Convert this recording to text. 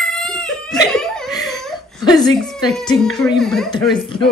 Was expecting cream, but there is no.